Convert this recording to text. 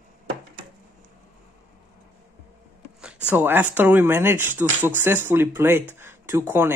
So after we managed to successfully plate two.